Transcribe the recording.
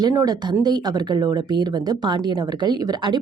இளனோட தந்தை அவர்களோட பேர் வந்து பாண்டியன் அவர்கள். இவர்.